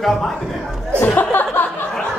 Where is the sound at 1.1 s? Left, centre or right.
Left.